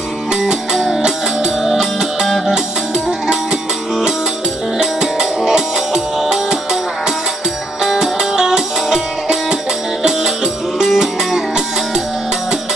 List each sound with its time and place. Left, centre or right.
1.6 s music: centre
2.2 s music: centre
4.7 s music: centre
7.8 s music: centre